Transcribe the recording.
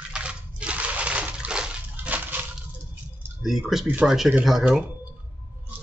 The crispy fried chicken taco.